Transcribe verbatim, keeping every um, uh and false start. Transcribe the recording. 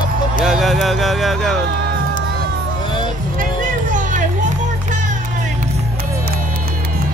Go, go, go, go, go, go. And Leroy, one more time.